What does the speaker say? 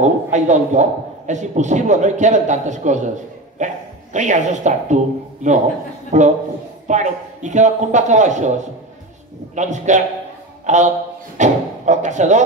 Ai, del llop? És impossible, no hi caben tantes coses. Que hi has estat, tu? No, però... Bueno, i com va acabar això? Doncs que el caçador.